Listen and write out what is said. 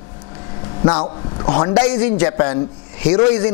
Now Honda is in Japan, Hero is in